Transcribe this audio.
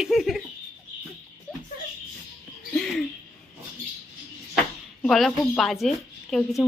গলা খুব বাজে, কেউ কিছু।